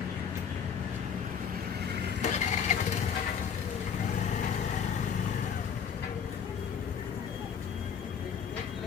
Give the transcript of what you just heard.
(no speech)